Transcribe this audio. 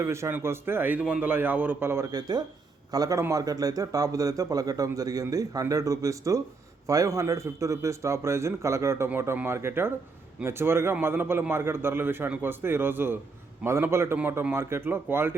విషయానికి వస్తే 550 రూపాయల వరకు అయితే కలకడ మార్కెట్లో అయితే టాప్ ధర అయితే పలకటం జరిగింది. ₹100 to ₹550 top price in Kalakada tomato market. ఇంకా చివరిగా మదనపల్లి మార్కెట్ ధరల విషయానికి వస్తే ఈరోజు మదనపల్లి టమోటా మార్కెట్లో క్వాలిటీ.